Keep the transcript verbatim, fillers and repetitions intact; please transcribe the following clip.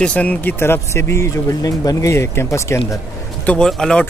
Station की तरफ से भी जो बिल्डिंग बन गई है कैंपस के अंदर, तो वो अलॉट।